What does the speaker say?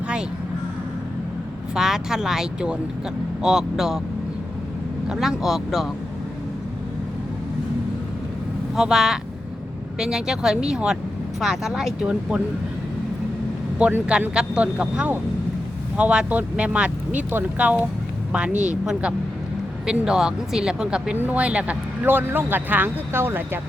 ไพร ฟ้าทะลายโจรก็ออกดอก กำลังออกดอก เพราะว่าเป็นหยังจั่งค่อยมีฮอดฟ้าทะลายโจรปนกันกับต้นกะเพรา เพราะว่าต้นแม่มาดมีต้นเก่า บาดนี้เพิ่นก็เป็นดอกจั่งซี้แหละ เพิ่นก็เป็นหน่วยแล้วก็หล่นลงกระถางคือเก่าล่ะจ้ะ